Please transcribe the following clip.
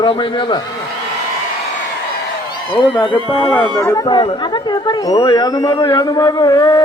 ಸಿದ್ದರಾಮಯ್ಯನ ಅದ. ಓ, ನಗತಾಳ ನಗತಾಳ. ಅದ ತಿಳ್ಕೊರಿ. ಓ, ಹೆಣ್ಣು ಮಗು, ಹೆಣ್ಣು ಮಗು.